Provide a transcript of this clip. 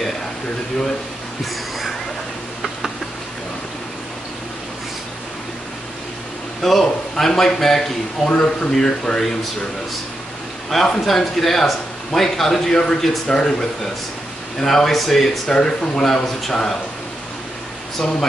An actor to do it. Hello, I'm Mike Mackey, owner of Premier Aquarium Service. I oftentimes get asked, Mike, how did you ever get started with this? And I always say it started from when I was a child. Some of my